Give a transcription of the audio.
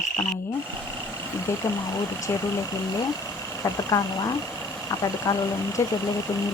వస్తున్నాయి. ఇదైతే మా ఊరి చెరువులోకి వెళ్ళే పెద్ద కాలువ. ఆ పెద్ద కాలువలో నుంచే చెరువులోకి అయితే నీళ్ళు.